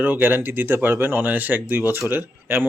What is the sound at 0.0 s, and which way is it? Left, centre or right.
Speech, right.